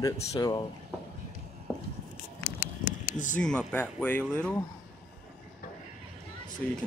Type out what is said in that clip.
So I'll zoom up that way a little so you can.